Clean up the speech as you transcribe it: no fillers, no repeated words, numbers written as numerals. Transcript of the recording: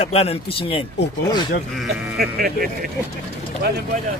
Bwana, nipushingeni. Oh, pang'ono chabe.